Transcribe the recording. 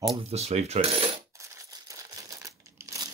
Of the sleeve tray.